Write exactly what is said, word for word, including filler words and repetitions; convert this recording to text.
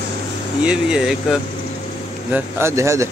ये भी है एक घर, अधे अधे।